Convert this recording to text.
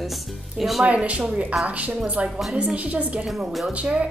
You know, my initial reaction was like, why doesn't she just get him a wheelchair?